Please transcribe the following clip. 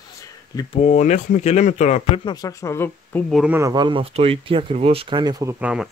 Λοιπόν, έχουμε και λέμε τώρα, πρέπει να ψάξω να δω πού μπορούμε να βάλουμε αυτό ή τι ακριβώς κάνει αυτό το πράγμα.